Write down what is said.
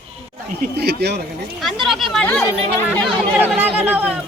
అందరూ ఒకే మాట. అందరూ ఒకలాగా.